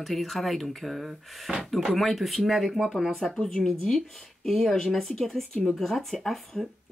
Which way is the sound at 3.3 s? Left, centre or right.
Centre.